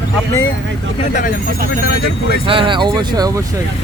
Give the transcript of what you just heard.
আপনি এখানে দাঁড়ায় যান, 5 মিনিট দাঁড়ায় যান। হ্যাঁ হ্যাঁ, অবশ্যই অবশ্যই।